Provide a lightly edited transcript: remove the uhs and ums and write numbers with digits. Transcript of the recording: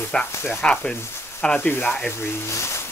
That to happen, and I do that every